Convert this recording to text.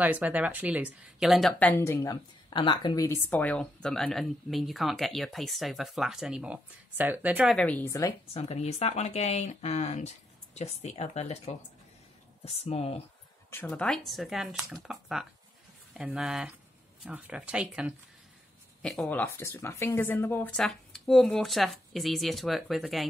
Those where they're actually loose, you'll end up bending them, and that can really spoil them and mean you can't get your paste over flat anymore. So they dry very easily. So I'm going to use that one again, and just the other little, the small trilobite. So again, I'm just going to pop that in there after I've taken it all off just with my fingers in the water. Warm water is easier to work with again.